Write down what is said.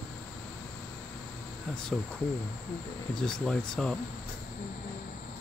That's so cool. It just lights up.